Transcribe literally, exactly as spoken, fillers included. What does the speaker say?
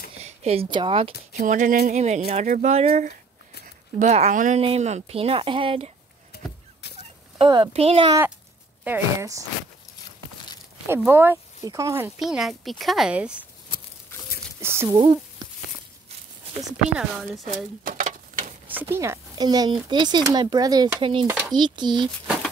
His dog. He wanted to name it Nutter Butter, but I want to name him Peanut Head. Uh, Peanut. There he is. Hey, boy. We call him Peanut because swoop. There's a peanut on his head. It's a peanut. And then this is my brother's. Her name's Iki.